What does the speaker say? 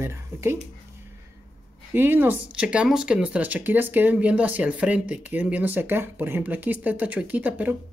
¿Ok? Y nos checamos que nuestras chaquiras queden viendo hacia el frente, queden viendo hacia acá. Por ejemplo, aquí está esta chuequita, pero